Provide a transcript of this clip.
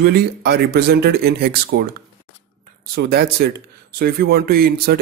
Usually are represented in hex code. So that's it. So if you want to insert